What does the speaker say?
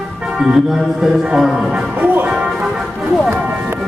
The United States Army.